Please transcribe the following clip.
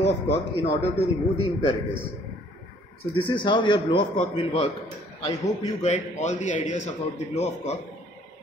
Blow-off cock in order to remove the impurities. So this is how your blow-off cock will work. I hope you get all the ideas about the blow-off cock.